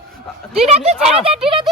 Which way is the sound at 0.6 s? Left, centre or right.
Centre.